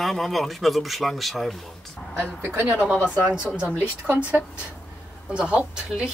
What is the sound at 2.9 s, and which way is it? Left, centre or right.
Speech, left.